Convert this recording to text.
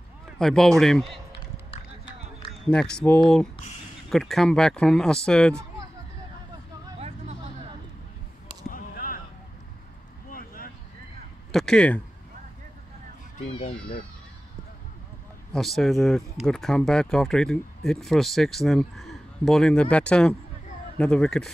I bowled him. Next ball. Good comeback from Asad. Okay. 15 runs left. Asad, a good comeback after hitting hit for a six and then bowling the batter. Another wicket.